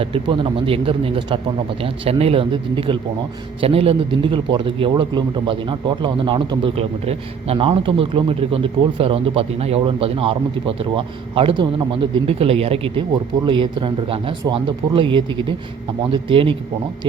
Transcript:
Trip வந்து நம்ம வந்து எங்கேருந்து எங்கே ஸ்டார்ட் பண்ணுறோம் பார்த்தீங்கன்னா, சென்னையிலேருந்து திண்டுக்கல் போகணும். சென்னையிலேருந்து திண்டுக்கல் போகிறதுக்கு எவ்வளோ கிலோமீட்டர் பார்த்தீங்கன்னா, டோட்டலாக வந்து 450 கிலோமீட்டர். இந்த 450 கிலோமீட்டருக்கு வந்து டோல் ஃபேர் வந்து பார்த்தீங்கன்னா எவ்வளோன்னு பார்த்தீங்கன்னா 610 ரூபா. அடுத்து வந்து நம்ம வந்து திண்டுக்கல்லை இறக்கிட்டு ஒரு பொருளை ஏற்றுறேன்னு இருக்காங்க. ஸோ அந்த பொருளை ஏற்றிக்கிட்டு நம்ம வந்து தேனிக்கு போகணும்.